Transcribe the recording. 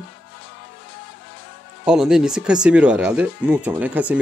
Alanda en iyisi Casemiro herhalde. Muhtemelen Casemiro.